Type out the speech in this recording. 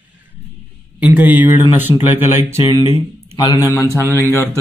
ఇంకా ఈ వీడియో నచ్చినట్లయితే లైక్ చేయండి. అలానే మన ఛానల్ ఇంకా.